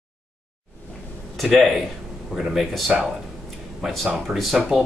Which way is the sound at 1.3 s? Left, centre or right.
Centre.